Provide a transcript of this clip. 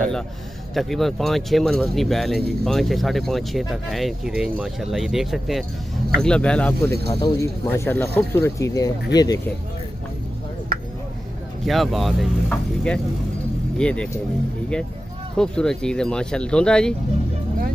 तकरीबन 5-6 मन वज़नी बैल हैं जी, 5 से 5.5 6 तक है इनकी रेंज माशाल्लाह। ये देख सकते हैं। अगला बैल आपको दिखाता हूँ जी, माशाल्लाह खूबसूरत चीज़ें हैं। ये देखें क्या बात है जी, ठीक है। ये देखें जी, ठीक है, खूबसूरत चीज़ है माशाल्लाह। दोंदा है जी?